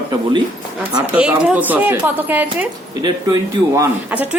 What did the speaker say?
বলি। হারটার দাম কত আসে? কত ক্যারেটের? এটা 21। আচ্ছা।